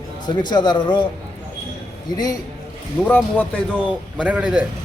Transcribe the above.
ಸಮೀಕ್ಷಾದಾರರು ಇಡೀ 135 ಮನೆಗಳಿದೆ.